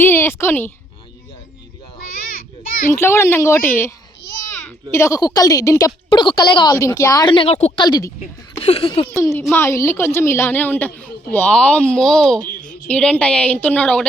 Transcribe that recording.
ఇది వేసుకొని ఇంట్లో కూడా ఉంది ఇంకోటి. ఇది ఒక కుక్కలది. దీనికి ఎప్పుడు కుక్కలే కావాలి. దీనికి ఆడున్నా కూడా కుక్కలది ఇది ఉంది. మా ఇల్లు కొంచెం ఇలానే ఉంటా. వామ్మో, ఈడేంటయ్యా ఇంతున్నాడు ఒకటే.